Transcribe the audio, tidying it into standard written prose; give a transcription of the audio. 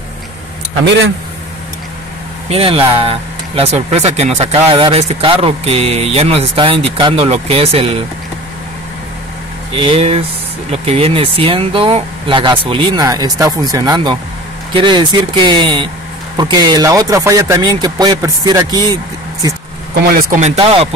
Ah, miren, miren la sorpresa que nos acaba de dar este carro, que ya nos está indicando lo que es lo que viene siendo la gasolina. Está funcionando. Quiere decir que, porque la otra falla también que puede persistir aquí, si, como les comentaba,